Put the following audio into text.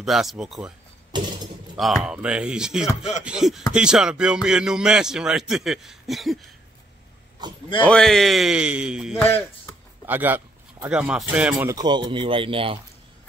Basketball court. Oh man, he's trying to build me a new mansion right there. Next. Oi. Next. I got my fam on the court with me right now.